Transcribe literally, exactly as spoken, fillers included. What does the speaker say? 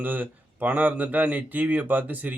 வந்து பணம் இருந்துட்டால் நீ டிவியை பார்த்து சிரி.